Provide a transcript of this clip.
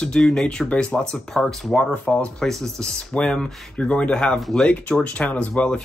To do nature-based, lots of parks, waterfalls, places to swim. You're going to have Lake Georgetown as well if